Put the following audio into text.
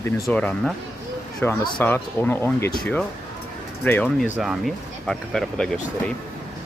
Denize oranla. Şu anda saat 10'u 10 geçiyor. Reyon Nizami. Arka tarafı da göstereyim.